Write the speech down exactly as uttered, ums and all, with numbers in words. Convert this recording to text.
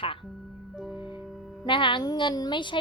ค่ะ นะคะ เงินไม่ใช่